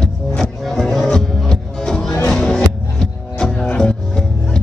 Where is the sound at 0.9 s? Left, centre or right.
Centre.